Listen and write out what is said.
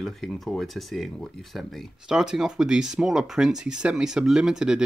Looking forward to seeing what you've sent me. Starting off with these smaller prints, he sent me some limited